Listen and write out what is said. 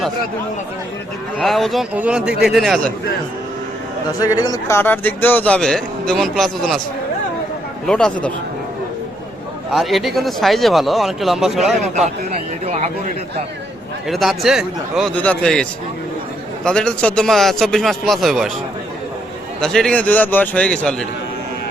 হ্যাঁ, ওজনের দিক দিয়ে নেওয়া যায় দর্শক। এটা কিন্তু কাটার দিক দিয়েও যাবে, 2 মণ প্লাস ওজন আছে, লোড আছে দর্শক। আর এটি কিন্তু সাইজে ভালো, অনেকটা লম্বা ছড়া এবং এটা দাঁতছে, ও দুদাঁত হয়ে গেছে। তাদের এটা 14 মাস, 24 মাস প্লাস হবে বয়স দর্শক। এটি কিন্তু দুদাঁত বয়স হয়ে গেছে অলরেডি।